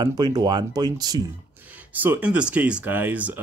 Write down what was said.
1.1.2. So in this case, guys,